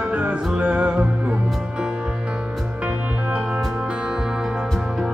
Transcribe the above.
Does love go?